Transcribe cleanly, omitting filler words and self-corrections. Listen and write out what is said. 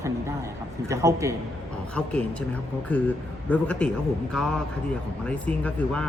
คันนี้ได้อะครับ ถึงจะเข้าเกณฑ์ อ๋อเข้าเกณฑ์ใช่ไหมครับก็คือโดยปกติครับผมก็criteria ของ Racing ก็คือว่า